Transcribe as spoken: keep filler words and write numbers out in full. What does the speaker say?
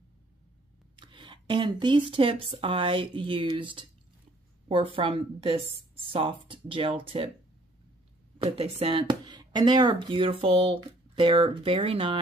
And these tips I used were from this soft gel tip that they sent, and they are beautiful. They're very nice.